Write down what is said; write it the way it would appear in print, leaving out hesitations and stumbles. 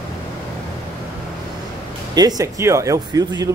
Esse aqui, ó, é o filtro de